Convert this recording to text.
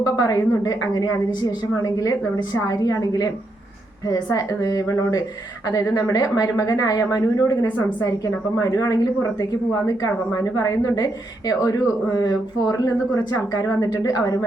പറയുന്നുണ്ട്. അങ്ങനെ അതിനുശേഷമാണെങ്കിൽ നമ്മുടെ ശാരി ആണെങ്കിൽ ഇവളോട്, അതായത് നമ്മുടെ മരുമകനായ മനുവിനോട് ഇങ്ങനെ സംസാരിക്കണം. അപ്പം മനു ആണെങ്കിൽ പുറത്തേക്ക് പോകാൻ നിൽക്കുകയാണ്. അപ്പം മനു പറയുന്നുണ്ട്, ഒരു ഫോറിൽ നിന്ന് കുറച്ച് ആൾക്കാർ വന്നിട്ടുണ്ട്, അവർ.